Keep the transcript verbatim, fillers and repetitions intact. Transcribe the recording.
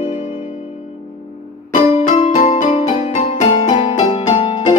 (no speech)